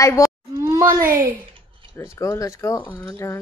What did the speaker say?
I want money. Let's go, let's go.